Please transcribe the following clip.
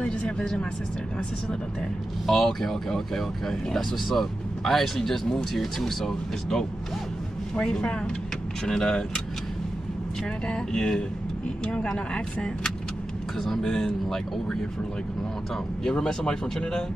Just here visiting my sister. My sister lived up there. Oh, okay. Yeah. That's what's up. I actually just moved here too, so it's dope. Where are you from? Trinidad. Trinidad? Yeah. You don't got no accent. Cause I've been like over here for like a long time. You ever met somebody from Trinidad?